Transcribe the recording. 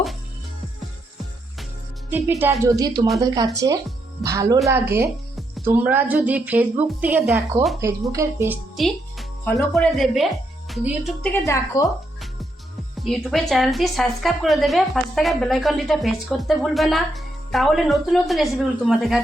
রেসিপিটা যদি তোমাদের কাছে ভালো লাগে, তোমরা যদি ফেসবুক থেকে দেখো, ফেসবুকের পেজটি ফলো করে দেবে। যদি ইউটিউব থেকে দেখো, ইউটিউবের চ্যানেলটি সাবস্ক্রাইব করে দেবে। পাশে থাকা বেল আইকনটিটা প্রেস করতে ভুলবে না, তাহলে নতুন নতুন রেসিপিগুলো তোমাদের কাছে।